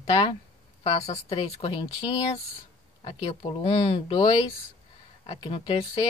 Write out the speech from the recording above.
Tá? Faço as três correntinhas. Aqui eu pulo um, dois, aqui no terceiro.